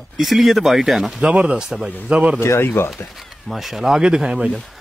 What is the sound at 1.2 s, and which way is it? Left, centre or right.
Speech, centre.